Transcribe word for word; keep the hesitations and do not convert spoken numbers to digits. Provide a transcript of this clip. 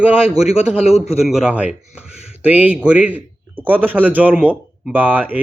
করা হয়, ঘড়ি কত সালে উদ্বোধন করা হয়। তো এই ঘড়ির কত সালে জন্ম বা।